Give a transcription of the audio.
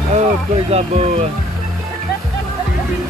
Oh, coisa boa.